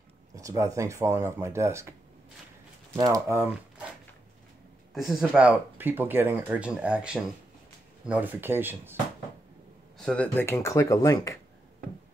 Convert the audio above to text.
It's about things falling off my desk. Now, this is about people getting urgent action notifications so that they can click a link.